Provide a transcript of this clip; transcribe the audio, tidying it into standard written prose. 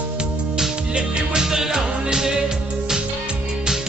Left me with the loneliness.